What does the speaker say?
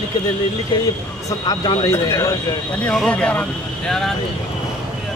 लिख के ये सब आप जान रही रहे हैं। हो गया।